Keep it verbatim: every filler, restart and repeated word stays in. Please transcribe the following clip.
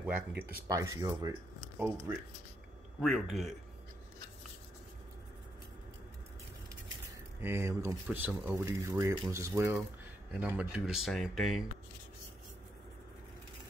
Where I can get the spicy over it, over it real good. And we're gonna put some over these red ones as well. And I'm gonna do the same thing.